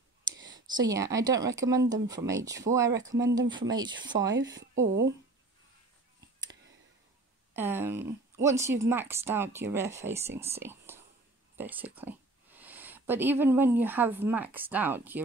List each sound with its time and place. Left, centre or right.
0.5 s a woman's voice: centre
7.5 s a woman's voice: centre